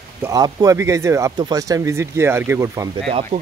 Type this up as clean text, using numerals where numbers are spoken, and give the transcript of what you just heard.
तो आपको अभी कैसे, आप तो first time visit किए RK goat farm पे, तो आपको।